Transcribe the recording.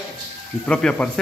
Mi propia parcela.